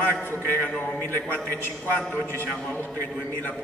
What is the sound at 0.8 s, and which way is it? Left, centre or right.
Speech, left.